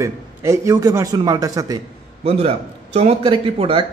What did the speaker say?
এই UK version মালটার সাথে। বন্ধুরা, চমৎকার একটি প্রোডাক্ট।